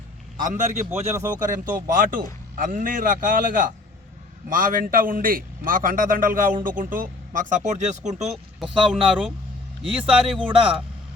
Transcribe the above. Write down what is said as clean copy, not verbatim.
అందరికీ భోజన సౌకర్యంతో పాటు అన్ని రకాలుగా మా వెంట ఉండి మాకు అండదండలుగా వండుకుంటూ మాకు సపోర్ట్ చేసుకుంటూ వస్తూ ఉన్నారు. ఈసారి కూడా.